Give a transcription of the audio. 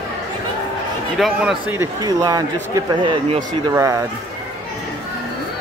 If you don't want to see the queue line, just skip ahead and you'll see the ride.